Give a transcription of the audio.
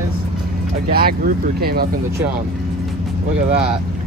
A gag grouper came up in the chum. Look at that.